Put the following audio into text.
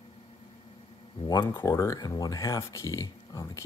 1/4 and 1/2 key on the key.